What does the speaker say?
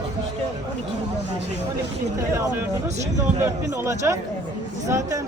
İşte 12 milyon. 12.000 TL alıyordunuz. Şimdi 14.000 olacak. Zaten.